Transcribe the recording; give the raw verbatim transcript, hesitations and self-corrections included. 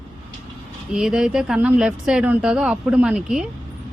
ఏదైతే కన్నం left side ఉంటుందో అప్పుడు మనకి.